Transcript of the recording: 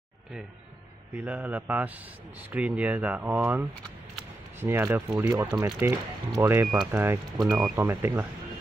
Okay. Bila lepas screen dia dah on, sini ada fully automatic, boleh pakai guna automatic lah.